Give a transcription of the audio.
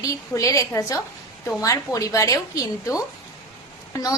খুলে রেখেছো, তোমার পরিবারেও কিন্তু।